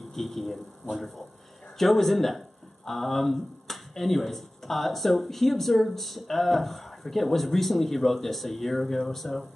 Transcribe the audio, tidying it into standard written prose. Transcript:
Geeky and wonderful. Joe was in there. Anyways, so he observed, I forget, was recently he wrote this a year ago or so.